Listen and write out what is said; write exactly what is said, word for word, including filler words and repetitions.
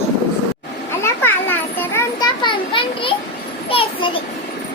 అలా పాలాచరం అంతా పంపండి చేస్తుంది.